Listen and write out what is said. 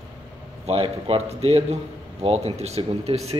Vai pro quarto dedo, volta entre o segundo e terceiro.